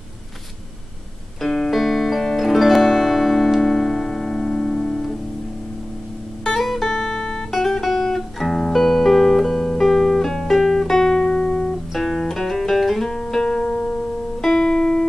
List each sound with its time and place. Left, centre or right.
1.4 s music: centre
6.4 s music: centre
7.8 s music: centre
11.9 s music: centre
14.4 s music: centre